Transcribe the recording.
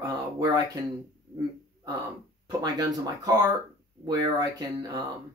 Where I can put my guns in my car, where I can